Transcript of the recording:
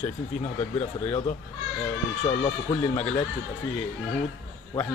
شايفين فيه نهضة كبيرة في الرياضة، وان شاء الله في كل المجالات تبقى فيه نهوض. وإحنا.